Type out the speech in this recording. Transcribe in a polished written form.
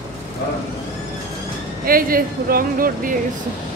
এই যে রং ডোর দিয়ে গেছে।